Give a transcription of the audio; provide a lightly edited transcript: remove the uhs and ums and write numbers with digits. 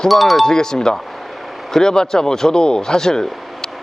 9만원에 드리겠습니다. 그래봤자 뭐 저도 사실.